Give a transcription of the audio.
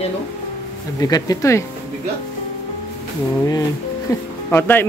Yan, oh. Ang bigat nito eh. Bigat. Oh, yan. O, tay,